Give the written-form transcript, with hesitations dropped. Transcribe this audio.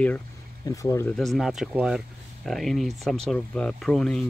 Here in Florida does not require any some sort of pruning.